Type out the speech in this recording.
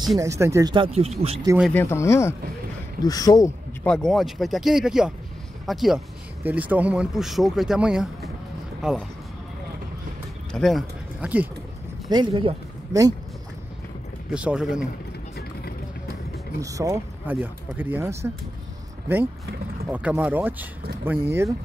Piscina está interditado, porque tem um evento amanhã do show de pagode que vai ter aqui, aqui, ó. Aqui, ó. Então, eles estão arrumando pro show que vai ter amanhã. Olha lá. Tá vendo? Aqui. Vem, aqui, ó. Vem. Pessoal jogando no sol. Ali, ó. Pra criança. Vem. Ó, camarote, banheiro.